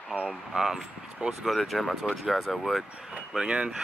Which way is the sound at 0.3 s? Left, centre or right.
Centre.